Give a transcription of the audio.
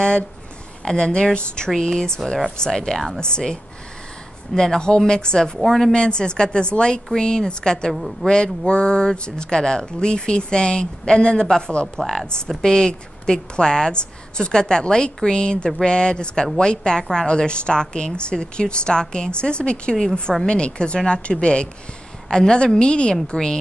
And then there's trees. Well, they're upside down. Let's see. And then a whole mix of ornaments. It's got this light green. It's got the red words. And it's got a leafy thing. And then the buffalo plaids, the big, big plaids. So it's got that light green, the red. It's got white background. Oh, there's stockings. See the cute stockings. This would be cute even for a mini because they're not too big. Another medium green.